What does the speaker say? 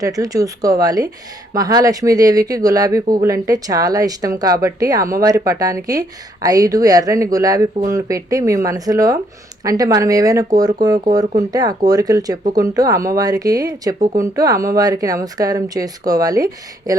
చూసుకోవాలి. మహాలక్ష్మీదేవికి గులాబీ పువ్వులు అంటే చాలా ఇష్టం కాబట్టి అమ్మవారి పటానికి 5 ఎర్రని గులాబీ పువ్వులను పెట్టి మీ మనసులో అంటే మనం ఏవైనా కోరుకుంటే ఆ కోరికలు చెప్పుకుంటూ అమ్మవారికి నమస్కారం చేసుకోవాలి.